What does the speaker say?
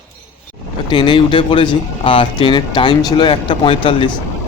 তো ট্রেনেই উঠে পড়েছি, আর ট্রেনের টাইম ছিল 1:45।